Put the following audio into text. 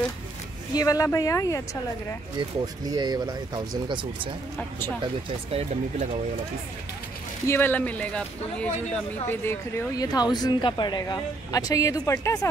ये वाला भैया ये अच्छा लग रहा है। ये कॉस्टली है ये वाला, ये 1000 का सूट है। अच्छा। दुपट्टा भी अच्छा है इसका, ये डमी पे लगा हुआ है ये वाला पीस। ये वाला मिलेगा आपको, ये जो डमी पे देख रहे हो ये 1000 का पड़ेगा। अच्छा, ये दुपट्टा।